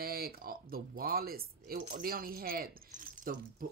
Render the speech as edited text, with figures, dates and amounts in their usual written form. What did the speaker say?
The wallets, they only had the